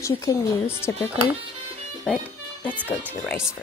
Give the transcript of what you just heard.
You can use typically, but let's go to the rice first.